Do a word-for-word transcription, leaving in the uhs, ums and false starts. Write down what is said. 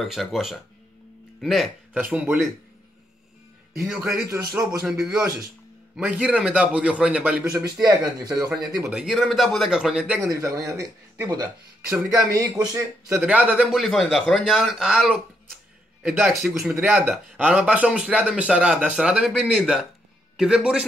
εξακόσια. Ναι, θα σου πούν πολλοί. Είναι ο καλύτερος τρόπος να επιβιώσεις. Μα γύρνα μετά από δύο χρόνια πάλι πίσω, πεις τι έκανα τελευταία δύο χρόνια, τίποτα. Γύρνα μετά από δέκα χρόνια, τι έκανα τελευταία χρόνια, τίποτα. Ξαφνικά με είκοσι, στα τριάντα δεν πολύ φαίνεται τα χρόνια, άλλο. Εντάξει, είκοσι με τριάντα. Αν πας όμως τριάντα με σαράντα, σαράντα με πενήντα και δεν μπορείς.